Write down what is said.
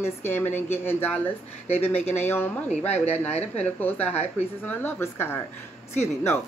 Scamming and getting dollars. They've been making their own money, right? With that Knight of Pentacles, that High Priestess, and the Lover's card. Excuse me, no.